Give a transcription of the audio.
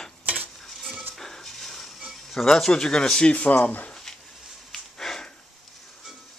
So that's what you're going to see from.